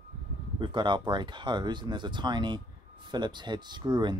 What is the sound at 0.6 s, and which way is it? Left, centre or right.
Speech, centre.